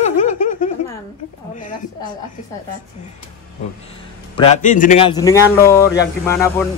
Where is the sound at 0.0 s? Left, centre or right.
Left.